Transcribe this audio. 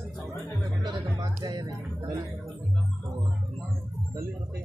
Ito na bagay. Dali. Dali ra kay.